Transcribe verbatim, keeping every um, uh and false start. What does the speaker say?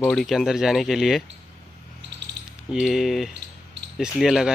Body के अंदर जाने के लिए ये इसलिए लगा।